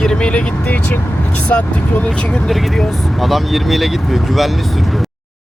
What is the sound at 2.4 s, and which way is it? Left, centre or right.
Speech, centre.